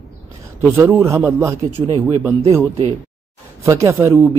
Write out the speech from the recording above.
तो ज़रूर हम अल्लाह के चुने हुए बंदे होते। फ़कफ़रू।